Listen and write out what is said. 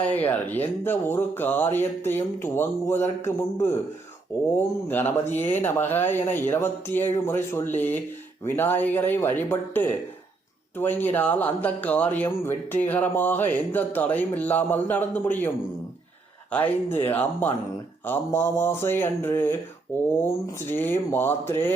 விநாயகர் எந்த ஒரு காரியத்தையும் துவங்குவதற்கு முன்பு ஓம் கணபதியே நமக என 27 முறை சொல்லி விநாயகரை வழிபட்டு துவங்கினால் அந்த காரியம் வெற்றிகரமாக எந்த தடையும் இல்லாமல் நடந்து முடியும். 5. அம்மன். அமாவாசை அன்று ஓம் ஸ்ரீ மாத்ரே.